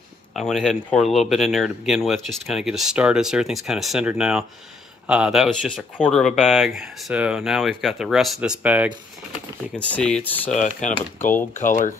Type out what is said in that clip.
I went ahead and poured a little bit in there to begin with, just to kind of get us started. So everything's kind of centered now. That was just a quarter of a bag. So now we've got the rest of this bag. You can see it's kind of a gold color.